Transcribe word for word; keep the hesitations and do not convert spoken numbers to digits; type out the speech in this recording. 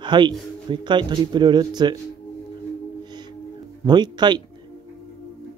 はい。もう一回トリプルルッツ。もう一回。